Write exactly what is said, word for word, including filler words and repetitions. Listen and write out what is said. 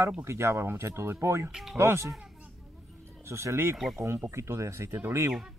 Porque ya vamos a echar todo el pollo. Entonces, eso se licua con un poquito de aceite de olivo.